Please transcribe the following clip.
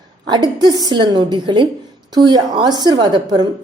அடுத்த சில நொடிகளில் தூய ஆசிர்வாதப்பரும்.